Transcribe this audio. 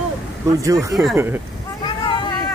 7.